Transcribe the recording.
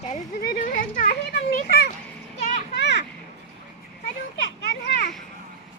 เดี๋ยวเราจะไปดูกันต่อที่ตรงนี้ค่ะ แกะค่ะ ไปดูแกะกันค่ะ